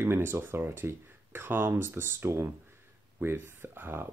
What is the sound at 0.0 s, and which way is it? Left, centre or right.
Speech, right.